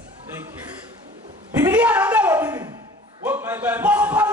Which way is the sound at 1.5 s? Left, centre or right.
Centre.